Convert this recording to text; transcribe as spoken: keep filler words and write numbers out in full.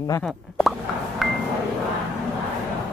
Đó.